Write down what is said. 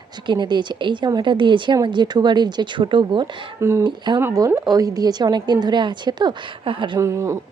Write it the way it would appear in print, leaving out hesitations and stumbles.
কিনে দিয়েছে। এই জামাটা দিয়েছে আমার জেঠু বাড়ির যে ছোটো বোন, মিলা বোন, ওই দিয়েছে, অনেক দিন ধরে আছে তো। আর।